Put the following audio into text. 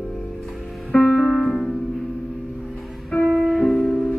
(no speech)